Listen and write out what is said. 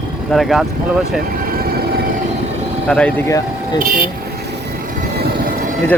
যারা গাছ ভালোবাসেন তারা এদিকে এসে নিজের।